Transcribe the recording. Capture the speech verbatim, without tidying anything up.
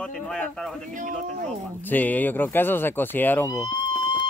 No vaya a estar ojos de pipilote en sopa. Sí, yo creo que eso se cocieron, bo.